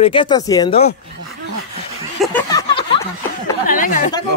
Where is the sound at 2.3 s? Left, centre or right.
Centre.